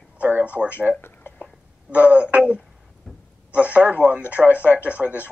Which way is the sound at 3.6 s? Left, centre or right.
Right.